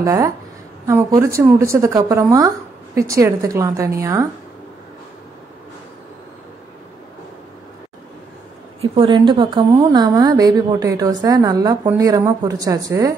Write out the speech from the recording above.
இல்லை, நம்ம பொரிச்சு முடிச்சதுக்கப்புறமா பிச்சு எடுத்துக்கலாம் தனியாக. இப்போ ரெண்டு பக்கமும் நாம் பேபி பொட்டேட்டோஸை நல்லா பொன்னிறமாக பொரிச்சாச்சு.